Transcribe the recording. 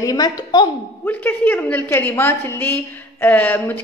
كلمة أم، والكثير من الكلمات اللي.